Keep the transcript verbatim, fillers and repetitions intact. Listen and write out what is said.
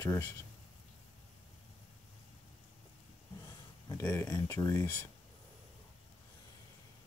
My data entries.